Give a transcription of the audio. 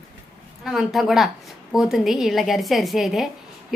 అంతా కూడా పోతుంది వీళ్ళకి అరిసి అరిసి అయితే.